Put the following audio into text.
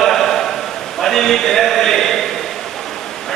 பதவி நேரத்திலே.